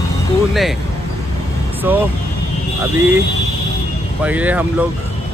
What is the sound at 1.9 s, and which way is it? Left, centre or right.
Speech, centre.